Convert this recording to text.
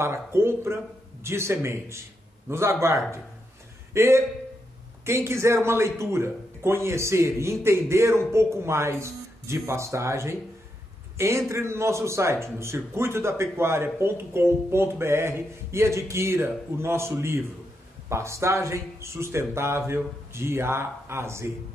Para compra de semente. Nos aguarde. E quem quiser uma leitura, conhecer e entender um pouco mais de pastagem, entre no nosso site, no circuitodapecuaria.com.br e adquira o nosso livro, Pastagem Sustentável de A a Z.